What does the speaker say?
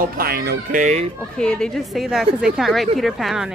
Alpine, okay? Okay, they just say that because they can't write Peter Pan on it.